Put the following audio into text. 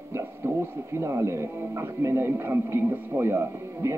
Das große Finale. 8 Männer im Kampf gegen das Feuer. Wer